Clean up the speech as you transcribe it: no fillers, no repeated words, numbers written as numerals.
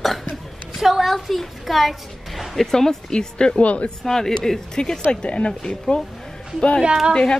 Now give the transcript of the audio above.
So healthy, guys. It's almost Easter. Well, it's not. I think it's like the end of April, but they have.